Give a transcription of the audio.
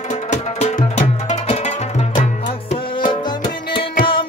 اکثر د مینې.